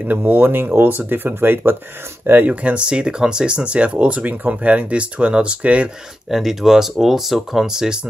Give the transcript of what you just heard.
In the morning also different weight, but you can see the consistency. I've also been comparing this to another scale, and it was also consistent.